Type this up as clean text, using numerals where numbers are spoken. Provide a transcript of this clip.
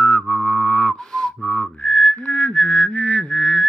(no speech)